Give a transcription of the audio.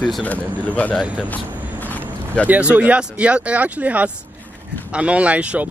Station and then deliver the items. Yeah, so he actually has an online shop.